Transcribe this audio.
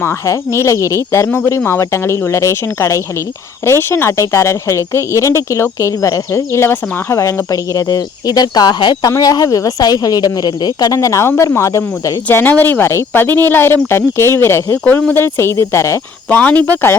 நீலகிரி, தருமபுரி மாவட்டங்களில் உள்ள ரேஷன் கடைகளில் ரேஷன் அட்டைதாரர்களுக்கு 2 கிலோ கேழ்வரகு இலவசமாக வழங்கப்படுகிறது. இதற்காக தமிழக விவசாயிகளிடமிருந்து கடந்த நவம்பர் மாதம் முதல் ஜனவரி வரை 17,000 டன் கேழ்வரகு கொள்முதல் செய்து தர வாணிப கழக.